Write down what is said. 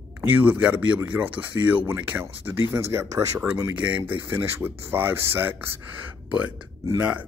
You have got to be able to get off the field when it counts. The defense got pressure early in the game. They finished with 5 sacks, but not